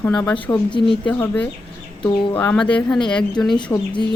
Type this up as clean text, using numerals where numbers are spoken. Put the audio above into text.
এখন আবার সবজি নিতে হবে। তো আমাদের এখানে একজনই সবজি।